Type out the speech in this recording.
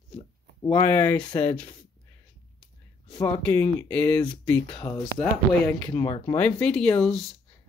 Why I said fucking is because that way I can mark my videos.